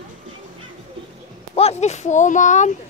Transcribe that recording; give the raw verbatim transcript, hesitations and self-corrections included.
What's this for, Mom?